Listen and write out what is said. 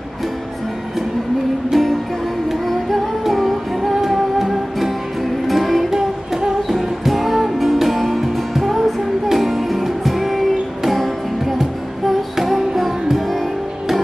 從前年月間我都假，而你不打算坦白，偷心的騙子不停格，不想關你。